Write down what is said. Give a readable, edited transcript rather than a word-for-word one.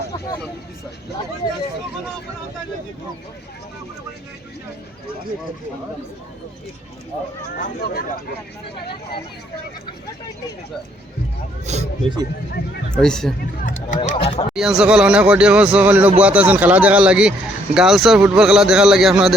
হইছে। অডিয়েন্স সকল, অনেক অডিয়েন্স সকল ইনো বুয়াত আছেন খেলা দেখার লাগি, গার্লসর ফুটবল খেলা দেখার লাগি। আপনারা।